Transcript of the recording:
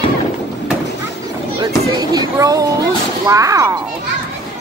Let's see, he rolls. Wow.